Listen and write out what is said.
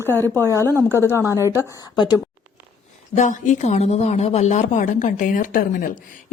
കയറിപ്പോയാലും നമുക്കത് കാണാനായിട്ട് പറ്റും. ദാ ഈ കാണുന്നതാണ് വല്ലാർപാടം കണ്ടെയ്നർ ടെർമിനൽ.